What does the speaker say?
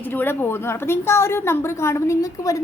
ഇതിലൂടെ പോകുന്നതാണ്. അപ്പോൾ നിങ്ങൾക്ക് ആ ഒരു നമ്പർ കാണുമ്പോൾ നിങ്ങൾക്ക് വരുന്ന